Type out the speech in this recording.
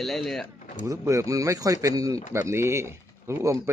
อะไรเลยอะ ภูทับเบิกมันไม่ค่อยเป็นแบบนี้ผมว่า